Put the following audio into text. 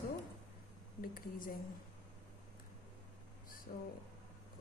Decreasing. So